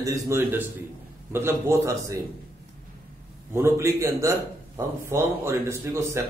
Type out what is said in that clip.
There is no industry, मतलब both are same. Monopoly के अंदर हम फर्म और इंडस्ट्री को।